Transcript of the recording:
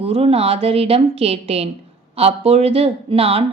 குருநாதரிடம் கேட்டேன். அப்பொழுது நான்.